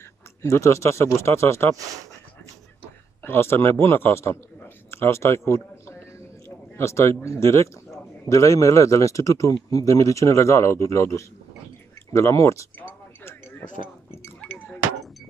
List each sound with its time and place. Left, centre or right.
0.4 s speech: left
3.2 s a man's voice: left
13.2 s a sound: left